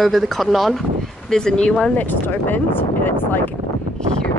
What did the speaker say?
Over the Cotton On. There's a new one that just opened and it's like huge.